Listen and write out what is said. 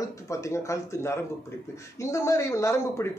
கழுத்து பார்த்தீங்கன்னா கழுத்து நரம்பு பிடிப்பு, இந்த மாதிரி நரம்பு பிடிப்பு.